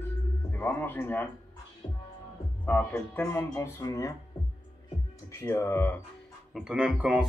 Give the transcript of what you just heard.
C'est vraiment génial. Ça rappelle tellement de bons souvenirs. Et puis, on peut même commencer.